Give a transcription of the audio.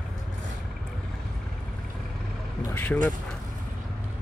Na šilep.